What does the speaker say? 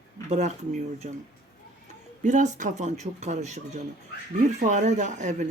bırakmıyor canım. Biraz kafan çok karışık canım. Bir fare de evin.